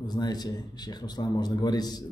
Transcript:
Вы знаете, шейх Руслан, можно говорить.